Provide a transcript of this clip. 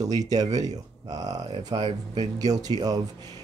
Delete that video. If I've been guilty of